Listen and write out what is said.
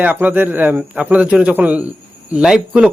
আপনাদের জন্য যখন লাইভগুলো।